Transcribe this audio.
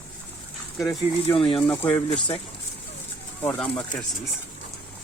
Grafiği videonun yanına koyabilirsek oradan bakarsınız.